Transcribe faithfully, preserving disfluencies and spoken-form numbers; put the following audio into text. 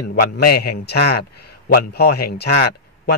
วันแม่แห่งชาติ วันพ่อแห่งชาติวัน